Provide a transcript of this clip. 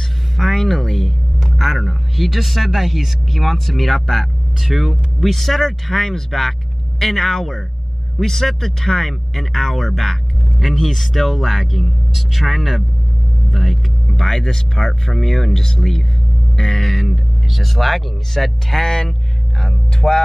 Finally, I don't know. He just said that he wants to meet up at 2. We set our times back an hour. We set the time an hour back, and he's still lagging. Just trying to like buy this part from you and just leave. And it's just lagging. He said 10, 12.